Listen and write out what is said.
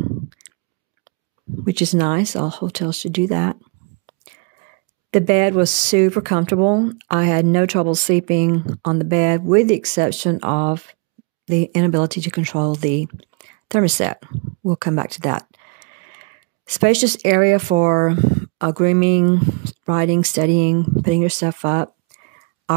which is nice. All hotels should do that. The bed was super comfortable. I had no trouble sleeping on the bed, with the exception of the inability to control the thermostat. We'll come back to that. Spacious area for grooming, writing, studying, putting your stuff up.